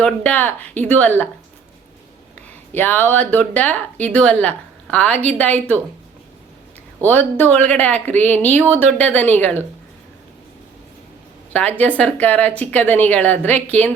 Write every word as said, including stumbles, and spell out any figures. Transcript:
ದೊಡ್ಡ ಇದು ಅಲ್ಲ, ಯಾವ ದೊಡ್ಡ ಇದು ಅಲ್ಲ. ಆಗಿದ್ದಾಯಿತು, ಒದ್ದು ಒಳಗಡೆ ಹಾಕ್ರಿ. ನೀವು ದೊಡ್ಡ ದನಿಗಳು. ರಾಜ್ಯ ಸರ್ಕಾರ ಚಿಕ್ಕ ದನಿಗಳಾದರೆ ಕೇಂದ್ರ.